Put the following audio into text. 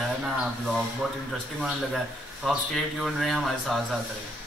है ना व्लॉग बहुत इंटरेस्टिंग होने लगा है, तो आप स्टे ट्यून रहें, हमारे साथ साथ रहें।